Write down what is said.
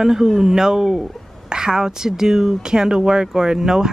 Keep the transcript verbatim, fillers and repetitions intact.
Who know how to do candle work or know